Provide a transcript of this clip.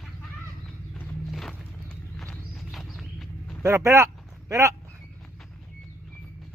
Espera, espera, espera.